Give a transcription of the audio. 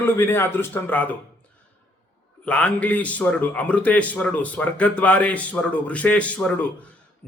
వినే అదృష్టం రాదు. లాంగ్లీశ్వరుడు, అమృతేశ్వరుడు, స్వర్గద్వారేశ్వరుడు, వృషేశ్వరుడు,